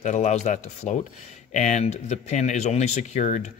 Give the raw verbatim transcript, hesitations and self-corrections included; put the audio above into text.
that allows that to float. And the pin is only secured.